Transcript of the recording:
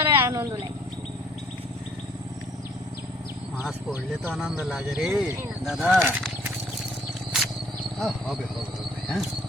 আনন্দ লাগে। মাছ পড়লে তো আনন্দ লাগে রে দাদা। হবে হবে হবে, হ্যাঁ।